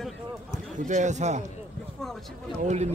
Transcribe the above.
9대4 어울림.